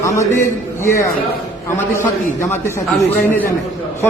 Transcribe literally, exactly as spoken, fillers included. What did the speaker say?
আমাদের ইয়ে আমাদের সাথী, জামাতের সাথী, পুরাইনে জানে।